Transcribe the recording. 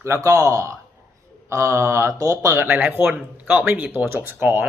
แล้วก็ ตัวเปิดหลายๆคนก็ไม่มีตัวจบสกอร์